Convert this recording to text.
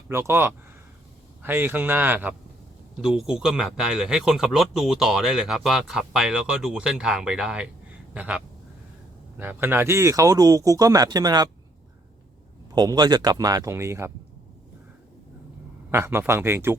แล้วก็ ให้ข้างหน้าครับ ดู Google Map ได้เลย ให้คนขับรถดูต่อได้เลยครับ ว่าขับไปแล้วก็ดูเส้นทางไปได้นะครับ นะขณะที่เขาดู Google Map ใช่ไหมครับ ผมก็จะกลับมาตรงนี้ครับ อ่ะมาฟังเพลงจุก